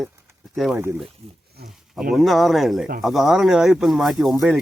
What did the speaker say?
Stay വാങ്ങിച്ചിട്ടുണ്ട്. അപ്പൊ ഒന്ന് 6 അല്ലേ, അത് 6 ആയി ഇപ്പം മാറ്റി 9.